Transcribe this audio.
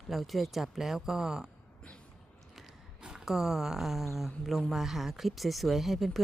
เราช่วยจับแล้วก็ ลงมาหาคลิปสวยๆให้เพื่อนๆ